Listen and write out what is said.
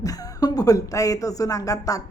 बोलता येत असून अंगात ताकद.